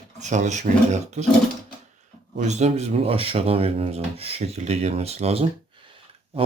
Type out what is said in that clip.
Çalışmayacaktır. O yüzden biz bunu aşağıdan vermemiz lazım. Şu şekilde gelmesi lazım.